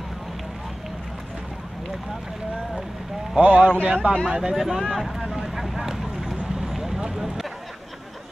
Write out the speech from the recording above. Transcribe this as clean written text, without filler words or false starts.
ผอ.โรงเรียนบ้านใหม่ไทยเจริญครับ